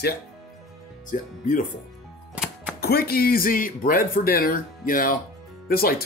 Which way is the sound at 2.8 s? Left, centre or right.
Left.